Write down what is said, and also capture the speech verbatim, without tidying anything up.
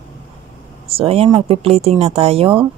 So ayan, magpi-plating na tayo.